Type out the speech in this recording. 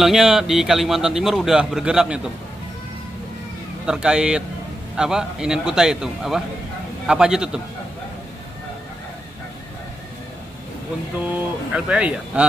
Bilangnya di Kalimantan Timur udah bergerak nih tuh terkait apa Inen Kutai itu apa? Apa aja tuh, Tum? Untuk LPI ya?